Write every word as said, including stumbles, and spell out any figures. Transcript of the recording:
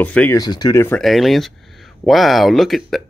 Figures is two different aliens. Wow, look at that.